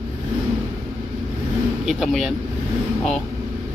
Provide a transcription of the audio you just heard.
Kita mo yan? Oh.